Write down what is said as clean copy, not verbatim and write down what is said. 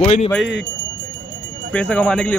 कोई नहीं भाई, पैसा कमाने के लिए।